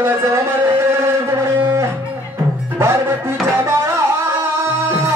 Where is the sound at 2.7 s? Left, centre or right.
Right.